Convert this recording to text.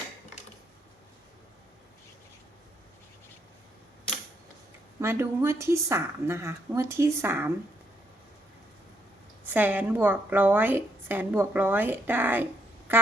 มาดูงวดที่ 3 นะคะ งวดที่ 3 แสนบวกร้อยแสนบวกร้อยได้